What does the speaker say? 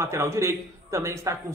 Lateral direito, também está com